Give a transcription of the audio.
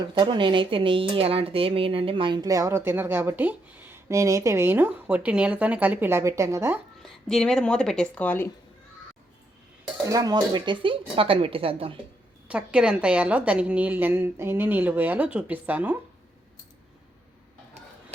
కలుపుతారు. నేనైతే నెయ్యి అలాంటిది ఏమి వేయనండి, మా ఇంట్లో ఎవరో తినరు కాబట్టి నేనైతే వేయను. ఒట్టి నీళ్ళతోనే కలిపి ఇలా పెట్టాం కదా, దీని మీద మూత పెట్టేసుకోవాలి. ఇలా మూత పెట్టేసి పక్కన పెట్టేసేద్దాం. చక్కెర ఎంత వేయాలో దానికి నీళ్ళు ఎన్ని నీళ్ళు పోయాలో చూపిస్తాను.